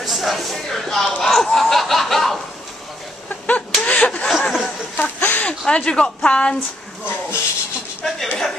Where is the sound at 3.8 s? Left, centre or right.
Left.